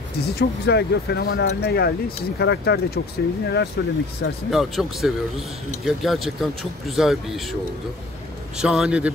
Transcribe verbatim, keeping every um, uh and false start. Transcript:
Dizi çok güzel gidiyor, fenomen haline geldi. Sizin karakter de çok sevildi. Neler söylemek istersiniz? Ya çok seviyoruz. Gerçekten çok güzel bir iş oldu. Şahane de.